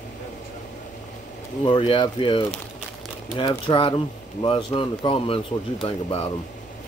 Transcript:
Or yeah, if you have tried them, let us know in the comments what you think about them.